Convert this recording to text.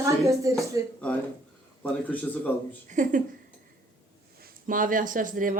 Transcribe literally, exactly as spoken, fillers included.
Daha Şey- gösterişli. Aynen. Bana köşesi kalmış. Mavi haşhaş liraya.